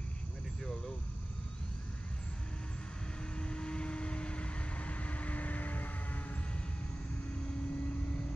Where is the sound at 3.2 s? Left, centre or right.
Left.